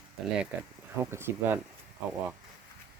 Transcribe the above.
ตอนแรกก็เฮาก็คิดว่าเอาออก